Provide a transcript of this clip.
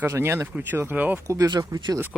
Каже, ні, не включили. Каже, о, в Кубі вже включили.